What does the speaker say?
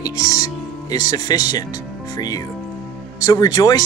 Grace is sufficient for you. So rejoice.